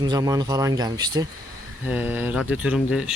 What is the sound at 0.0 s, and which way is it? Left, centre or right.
Speech, centre.